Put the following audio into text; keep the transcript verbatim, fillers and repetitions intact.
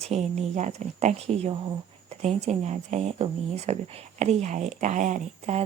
ခြေနေရဆိုရင်တန်ခီယောဟိုသတင်းကြေညာချက်ရဲ့ဆိုရင်ဆိုပြီးအဲ့ဒီဟာရဲ့ကြားရတယ်ကြား။